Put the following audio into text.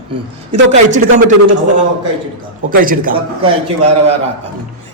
ഇതൊക്കെ അയച്ചെടുക്കാൻ പറ്റുമോ രൂപത്തിൽ? ഒക്കെ അയച്ചെടുക്കാം. ഒക്കെ അയച്ചെടുക്കാം. ഒക്കെ അയച്ച് വേറെ വേറെ ആക്കാം.